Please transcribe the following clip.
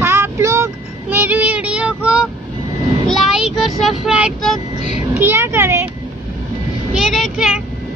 आप लोग मेरी वीडियो को लाइक और सब्सक्राइब तो किया करें। ये देखें।